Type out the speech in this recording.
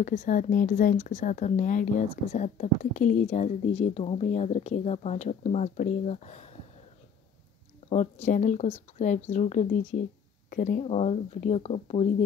के साथ, नए डिज़ाइन के साथ और नए आइडियाज़ के साथ। तब तक के लिए इजाज़त दीजिए, दुआओं में याद रखिएगा, 5 वक्त नमाज़ पढ़िएगा और चैनल को सब्सक्राइब ज़रूर कर दीजिए करें और वीडियो को पूरी।